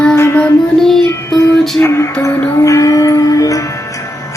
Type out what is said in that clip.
నామమునే పూజింతును.